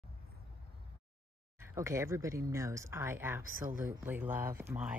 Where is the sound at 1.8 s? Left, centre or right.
Centre.